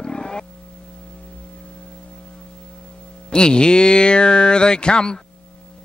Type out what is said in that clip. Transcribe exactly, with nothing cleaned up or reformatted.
Here they come.